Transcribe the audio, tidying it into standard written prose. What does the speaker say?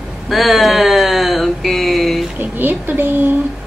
Nah, oke. Kayak gitu deh.